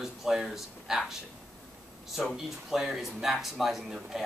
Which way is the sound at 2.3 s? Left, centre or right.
Centre.